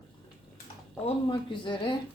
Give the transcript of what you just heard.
Olmak üzere.